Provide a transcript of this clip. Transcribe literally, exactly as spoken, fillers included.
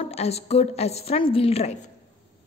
As good as front wheel drive.